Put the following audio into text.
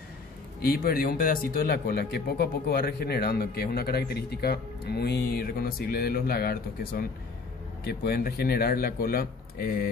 Y perdió un pedacito de la cola que poco a poco va regenerando, que es una característica muy reconocible de los lagartos, que pueden regenerar la cola.